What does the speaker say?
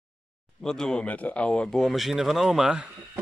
Wat doen we met de oude boormachine van oma?